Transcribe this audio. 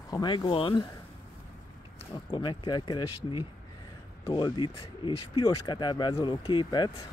Ha megvan, akkor meg kell keresni Toldit és Piroskát ábrázoló képet.